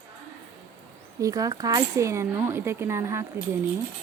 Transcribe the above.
ಈಗ ಕಾಲು ಚೈನನ್ನು ಇದಕ್ಕೆ ನಾನು ಹಾಕ್ತಿದ್ದೇನೆ.